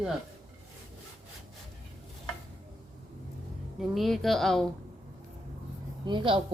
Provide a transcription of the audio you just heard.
อก อย่างนี้ก็เอา